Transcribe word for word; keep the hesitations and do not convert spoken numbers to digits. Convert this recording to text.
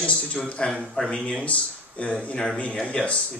Institute and Armenians uh, in Armenia, yes.